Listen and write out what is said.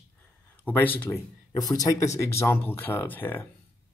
Well, basically, if we take this example curve here,